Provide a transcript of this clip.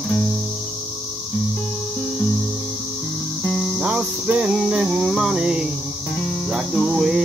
Now spending money like the way.